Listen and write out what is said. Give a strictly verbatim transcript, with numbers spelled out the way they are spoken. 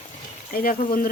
এই দেখো বন্ধুরা।